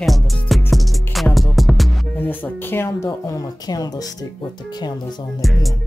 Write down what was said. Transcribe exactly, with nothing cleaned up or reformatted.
Candlesticks with the candle, and it's a candle on a candlestick with the candles on the end.